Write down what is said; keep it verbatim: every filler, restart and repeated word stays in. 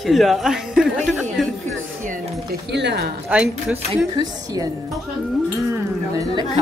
Ja. Ui, ein Küsschen. Tequila. Ein Küsschen? Ein Küsschen. Mm, lecker.